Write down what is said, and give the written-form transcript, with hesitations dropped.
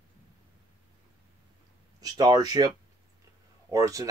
Starship, or it's an